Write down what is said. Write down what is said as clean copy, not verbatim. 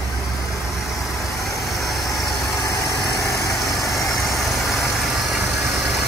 (no speech)